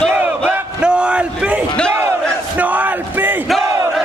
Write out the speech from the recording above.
Go back! No LP! No rest! No LP! No rest!